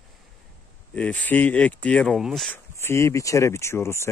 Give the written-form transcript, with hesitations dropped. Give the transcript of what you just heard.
Fi ek diyen olmuş. Fi'yi bir kere biçiyoruz.